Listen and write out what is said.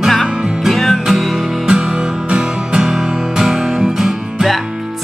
Knocking me back.